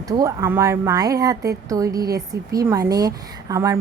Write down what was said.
আমার মায়ের হাতের তৈরি রেসিপি, মানে আমার।